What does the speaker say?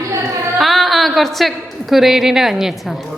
ആ കുറച്ച് കുറേരിന്റെ കഞ്ഞി വെച്ചാ.